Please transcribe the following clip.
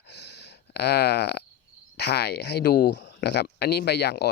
ถ่ายให้ดูนะครับ อันนี้ใบยางอ่อน